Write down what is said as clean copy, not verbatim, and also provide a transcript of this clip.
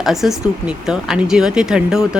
असंच तूप निघतं आणि जेव्हा ते थंड होतं.